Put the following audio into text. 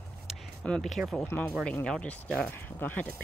I'm going to be careful with my wording. Y'all just, I'm going to have to